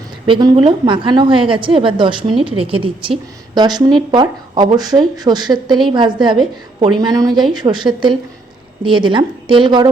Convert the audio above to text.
বেগুনগুলো মাখানো হয়ে গেছে, এবার 10 মিনিট রেখে দিচ্ছি। 10 মিনিট পর অবশ্যই সর্ষের তেলেই ভাজতে হবে। পরিমাণ অনুযায়ী সর্ষের তেল দিয়ে দিলাম। তেল গরম।